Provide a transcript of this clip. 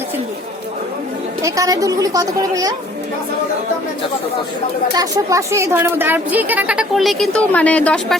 এই কানের দুলগুলি কত করে ভাইয়া? 400 500 এই ধরনের মধ্যে। আর যে কেনাকাটা করলে কিন্তু মানে 10%